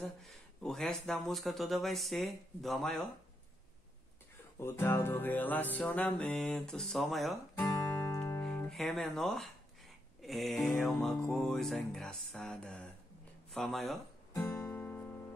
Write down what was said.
O resto da música toda vai ser Dó maior. O tal do relacionamento, Sol maior, Ré menor, é uma coisa engraçada, Fá maior.